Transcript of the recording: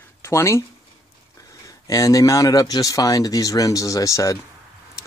20, and they mounted up just fine to these rims, as I said.